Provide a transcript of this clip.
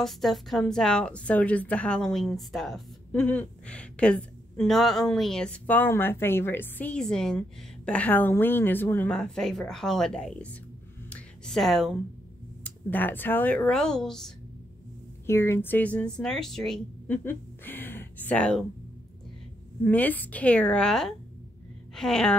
Stuff comes out, so does the Halloween stuff. Because not only is fall my favorite season, but Halloween is one of my favorite holidays. So that's how it rolls here in Susan's Nursery. So Miss Kara has